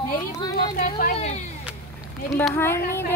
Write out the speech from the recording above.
Maybe if we walk back by here. Behind me.